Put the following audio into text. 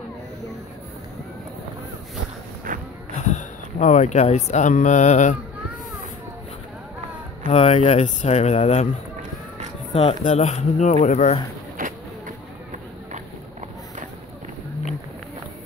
Alright guys, alright guys, sorry about that. I thought that, no, whatever.